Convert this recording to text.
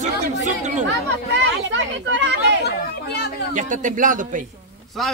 Vamos, Pey, saque coraje. Ya está temblando, Pey. Suave.